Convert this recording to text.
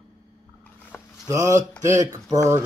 The Thickburger.